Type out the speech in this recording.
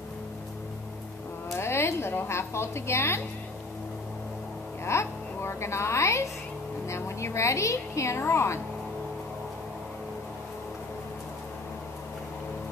Good, little half halt again. Yep, organize. And then when you're ready, canter on.